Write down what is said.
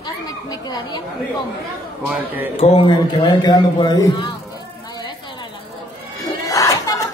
Me quedaría con cómo. Con el que vaya quedando por ahí. Ah, ok. Vaya, esa era la duda. Pero.